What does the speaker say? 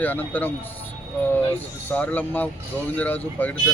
అనంతరం సారలమ్మ గోవిందరాజు పగిడిద్ద.